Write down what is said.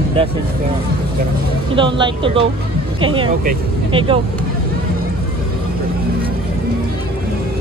Doesn't You don't like to go. Okay, here. Okay. Okay, go.